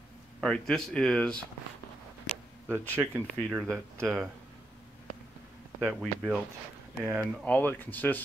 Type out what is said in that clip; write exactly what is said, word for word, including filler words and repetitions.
All right, this is the chicken feeder that uh, that we built, and all it consists